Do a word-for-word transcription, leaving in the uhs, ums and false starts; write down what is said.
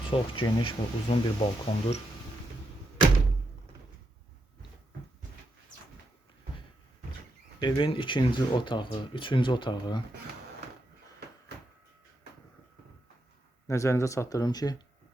Çox geniş və uzun bir balkondur. Evin ikinci otağı, üçüncü otağı. Nəzərinizə çatdırım ki,